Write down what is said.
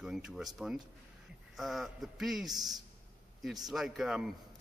Going to respond. The piece, it's like